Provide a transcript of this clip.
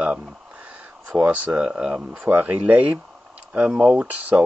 for a relay mode. So.